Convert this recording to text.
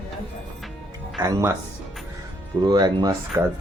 এক মাস, পুরো এক মাস কাজ।